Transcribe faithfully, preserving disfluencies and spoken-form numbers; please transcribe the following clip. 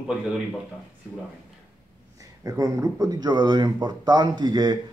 Di giocatori importanti, sicuramente. Ecco, un gruppo di giocatori importanti che